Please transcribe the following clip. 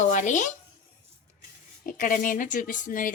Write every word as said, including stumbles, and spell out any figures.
ఇక్కడ నేను చూపిస్తున్న.